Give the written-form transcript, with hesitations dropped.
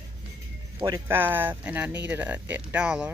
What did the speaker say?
45, and I needed a dollar.